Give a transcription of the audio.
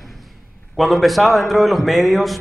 Cuando empezaba dentro de los medios,